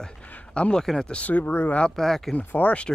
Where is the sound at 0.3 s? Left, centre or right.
Left.